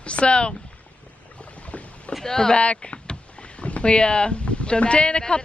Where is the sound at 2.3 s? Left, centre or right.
Centre.